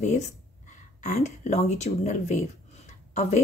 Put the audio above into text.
Waves and longitudinal wave. A wave.